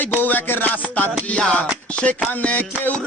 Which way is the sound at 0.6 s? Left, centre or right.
Left.